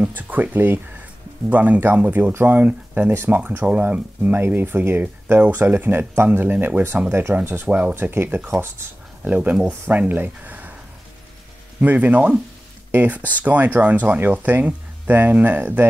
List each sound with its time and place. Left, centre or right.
0.0 s speech: right
7.1 s speech: right
7.6 s speech: right
7.9 s speech: right
11.8 s speech: right